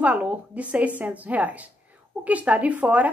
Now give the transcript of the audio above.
Valor de R$ 600. O que está de fora.